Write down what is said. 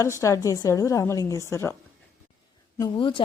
Start చేశాడు రామలింగేశ్వరరావు. నువ్వు.